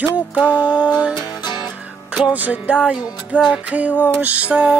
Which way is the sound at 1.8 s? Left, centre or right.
Right.